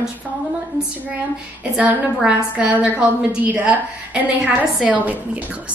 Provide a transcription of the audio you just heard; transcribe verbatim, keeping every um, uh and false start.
You should follow them on Instagram. It's out of Nebraska. They're called Medita, and they had a sale. Wait, let me get close.